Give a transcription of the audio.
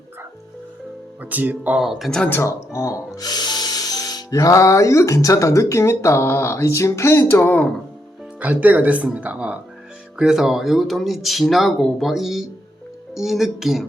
뒤, 괜찮죠? 야, 이거 괜찮다. 느낌 있다. 이 지금 펜이 좀 갈 때가 됐습니다. 그래서 이거 좀 진하고 뭐 이 느낌.